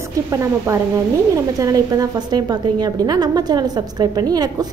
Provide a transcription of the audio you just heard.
Skip பண்ணாமல் பாருங்கள். நீங்கள் நம்ம சேனலை இப்போ தான் ஃபஸ்ட் டைம் பார்க்குறீங்க அப்படின்னா நம்ம சேனலை சப்ஸ்கிரைப் பண்ணி எனக்கும்